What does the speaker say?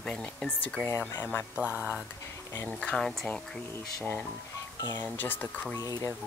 And Instagram and my blog and content creation and just the creative